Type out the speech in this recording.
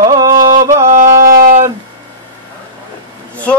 Van.